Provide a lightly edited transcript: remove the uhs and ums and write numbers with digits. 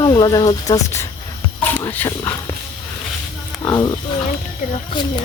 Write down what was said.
গুলো দেখো জাস্ট মাশাআল্লাহ।